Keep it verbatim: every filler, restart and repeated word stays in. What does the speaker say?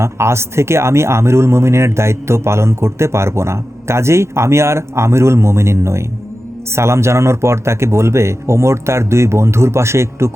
আজ থেকে আমি আমিরুল মুমিনের দায়িত্ব পালন করতে পারবো না, কাজেই আমি আর আমিরুল মুমিনিন নই। সালাম জানানোর পর তাকে বলবে, ওমর তার দুই বন্ধুর পাশে একটু।